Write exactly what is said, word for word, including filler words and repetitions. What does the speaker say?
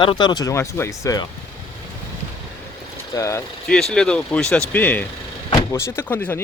따로따로 조정할 수가 있어요. 자, 뒤에 실내도 보이시다시피 뭐 시트 컨디션이.